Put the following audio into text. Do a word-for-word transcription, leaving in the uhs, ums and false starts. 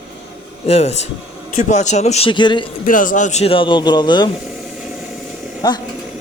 Evet. Tüpü açalım. Şu şekeri biraz az bir şey daha dolduralım. Hah.